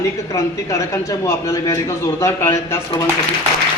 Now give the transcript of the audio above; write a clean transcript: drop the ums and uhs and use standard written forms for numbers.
अनेक क्रांतिकारकांच्यामुळे आपल्याला मिळाली. का जोरदार टाळ्या त्या सर्वांसाठी.